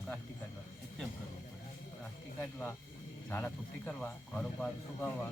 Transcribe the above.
કાષ્ટી કાઢવા. કેમ કરવું પડે? કાષ્ટી કાઢવા, ઝાડા થૂપટી કરવા, ઘરો બાર સુકાવવા.